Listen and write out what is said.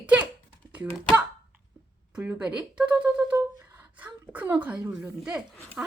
귤 탑! 블루베리 토토토토토 상큼한 과일을 올렸는데.